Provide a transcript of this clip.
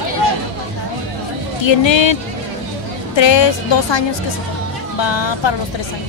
Tiene 2 años que se va para los 3 años.